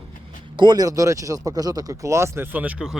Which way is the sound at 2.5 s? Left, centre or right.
Centre.